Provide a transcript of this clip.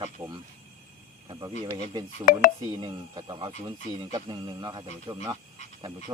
ครับผม ท่านพ่อวี่ไปเห็นเป็น041ก็ต้องเอา041กับ11เนาะครับท่านผู้ชมเนาะท่านผู้ชม